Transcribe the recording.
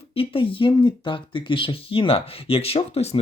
І таємні тактики Шахіна. Якщо хтось не